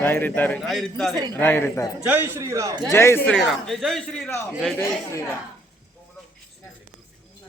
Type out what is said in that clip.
ರಾಯರಿದ್ದಾರೆ. ರಾಯರಿದ್ದಾರೆ. ರಾಯರಿದ್ದಾರೆ. ಜೈ Shriram. ಜೈ Shriram. ಜೈ ಜೈ Shriram. ಜೈ ಜೈ Shriram.